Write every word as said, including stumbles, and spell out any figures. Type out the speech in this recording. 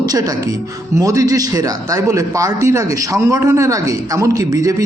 হচ্ছেটা কি? মোদিজি সেরা, তাই বলে পার্টির আগে, সংগঠনের আগে, এমনকি বিজেপি।